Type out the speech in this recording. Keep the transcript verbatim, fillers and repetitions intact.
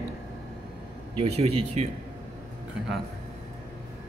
有休息区，看看。